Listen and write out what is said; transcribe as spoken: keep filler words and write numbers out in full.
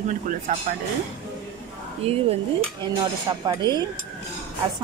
ஹஸ்பண்டுக்குள்ள சாப்பாடு. இது வந்து என்னோடய சாப்பாடு.